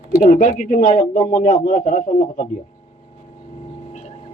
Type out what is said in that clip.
এটা লুকাই কিছু নাই, একদম মানে আপনারা সারা সামনে কথা দিয়া।